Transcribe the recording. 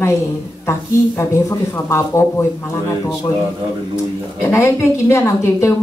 Mai taki, pea pehē foki fakamāʻopoʻopo e malanga pō ko eni. Praise God, hallelujah. Pea naʻe ʻi ai pē kiʻi meʻa naʻa ku teuteu.